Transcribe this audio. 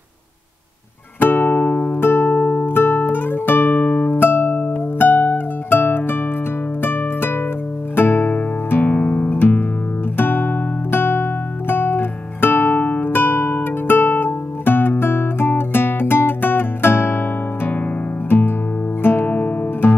(no speech)